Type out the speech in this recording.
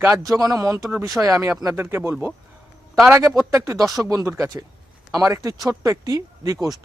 গাছ জোগানো মন্ত্রের বিষয়ে আমি আপনাদেরকে বলবো। তার আগে প্রত্যেকটি দর্শক বন্ধুর কাছে আমার একটি ছোট্ট একটি রিকোয়েস্ট।